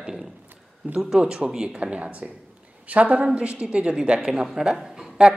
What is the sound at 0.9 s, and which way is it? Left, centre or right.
Speech, centre.